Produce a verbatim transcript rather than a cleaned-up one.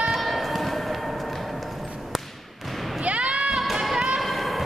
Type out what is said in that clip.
Yeah, Becca!